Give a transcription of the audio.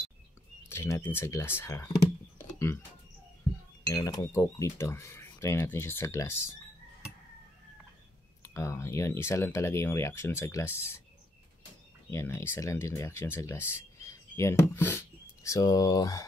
Try natin sa glass ha. Meron akong Coke dito. Try natin siya sa glass. Yun. Isa lang talaga yung reaction sa glass. Yan, isa lang din reaction sa glass. Yun. So,